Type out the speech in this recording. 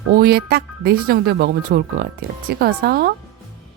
오후에 딱 4시 정도에 먹으면 좋을 것 같아요. 찍어서.